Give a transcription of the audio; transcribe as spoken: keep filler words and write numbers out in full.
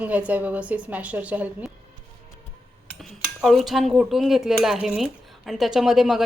घ्यायचं आहे व्यवस्थित स्मॅशरच्या हेल्पनी. अळू छान घोटून घेतलेला आहे मी आणि त्याच्यामध्ये मग.